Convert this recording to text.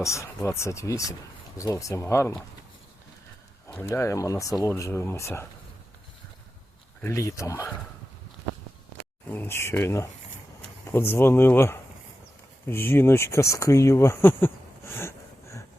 Зараз 28, зовсім гарно. Гуляємо, насолоджуємося літом. Щойно подзвонила жіночка з Києва.